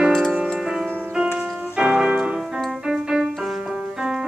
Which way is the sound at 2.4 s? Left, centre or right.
Centre.